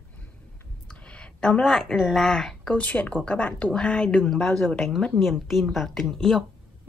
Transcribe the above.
Tóm lại là câu chuyện của các bạn tụ hai, đừng bao giờ đánh mất niềm tin vào tình yêu.